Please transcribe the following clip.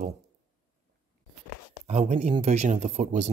When inversion of the foot was